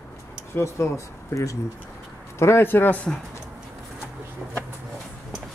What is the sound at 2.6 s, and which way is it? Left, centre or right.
Speech, left.